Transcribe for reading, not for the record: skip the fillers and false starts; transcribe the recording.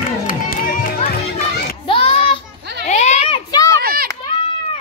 2, 1, 4।